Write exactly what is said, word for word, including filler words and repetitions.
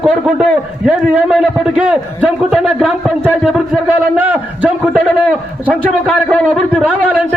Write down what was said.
కోరుకుంటూ, ఏది ఏమైనప్పటికీ జంకుతండ గ్రామ పంచాయతీ అభివృద్ధి జరగాలన్నా, జంకుతండలో సంక్షేమ కార్యక్రమాలు అభివృద్ధి రావాలంటే.